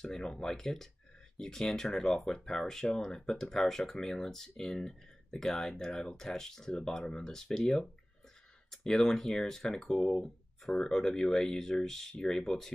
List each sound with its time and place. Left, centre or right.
0.0 s speech: centre